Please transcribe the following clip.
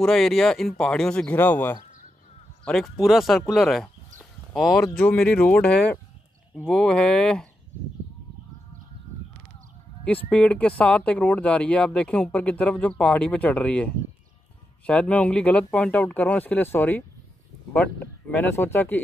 पूरा area in पहाड़ियों से घिरा हुआ है और एक पूरा सर्कुलर है। और जो मेरी रोड है वो है इस पेड़ के साथ एक रोड जा रही है, आप देखें ऊपर की तरफ जो पहाड़ी पे चढ़ रही है। शायद मैं उंगली गलत पॉइंट आउट कर रहा हूँ, इसके लिए सॉरी, बट मैंने सोचा कि।